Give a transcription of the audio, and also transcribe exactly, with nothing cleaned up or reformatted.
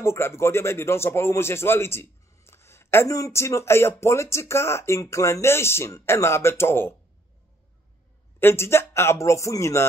Democrat because they, they don't support homosexuality. Ɛno nti no, ɛyɛ political inclination ɛna abɛtɔ hɔ. Nti gya aborɔfo nyinaa.